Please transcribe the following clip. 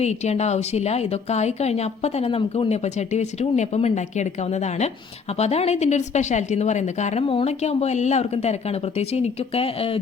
Wait ചെയ്യേണ്ട ആവശ്യമില്ല. ഇതൊക്കെ ആയി കഴിഞ്ഞാൽ അപ്പം തന്നെ നമുക്ക് ഉണ്ണിയപ്പച്ചട്ടി വെച്ചിട്ട് ഉണ്ണിയപ്പം ഉണ്ടാക്കിയെടുക്കാവുന്നതാണ്. അപ്പോൾ അതാണ് ഇതിന്റെ ഒരു സ്പെഷ്യാലിറ്റി എന്ന് പറയുന്നത്. കാരണം ഓണൊക്കെ ആകുമ്പോൾ എല്ലാവർക്കും തിരക്കാണ്. പ്രത്യേകിച്ച് എനിക്കൊക്കെ.